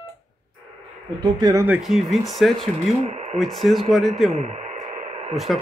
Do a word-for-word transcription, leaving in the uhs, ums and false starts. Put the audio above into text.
Eu tô operando aqui em vinte e sete mil oitocentos e quarenta e um. Vou mostrar.